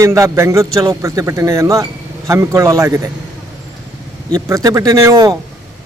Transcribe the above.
ಇಂದ ಬೆಂಗಳೂರು ಚಲೋ ಪ್ರತಿಭಟನೆಯನ್ನು ಹಮ್ಮಿಕೊಳ್ಳಲಾಗಿದೆ. ಈ ಪ್ರತಿಭಟನೆಯು